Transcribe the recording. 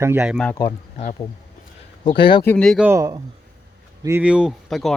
ช่างใหญ่มาก่อนนะครับผม โอเคครับ คลิปนี้ก็ รีวิวไปก่อน